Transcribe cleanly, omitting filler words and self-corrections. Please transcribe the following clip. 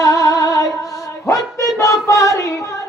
হইতে ন ফারি।